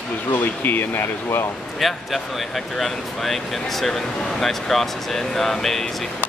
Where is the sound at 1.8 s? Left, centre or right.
Centre.